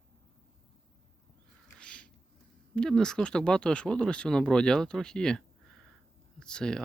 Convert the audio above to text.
Я б не сказав, що так багато аж водоростів на броді, але трохи є. Цей.